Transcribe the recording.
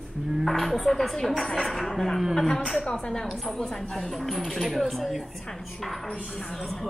我说的是有采茶的啦，那台湾最高山当然有超过3000的，这个是产区茶的产。